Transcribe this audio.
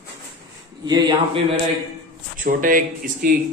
ये यहाँ पे मेरा एक छोटे इसकी।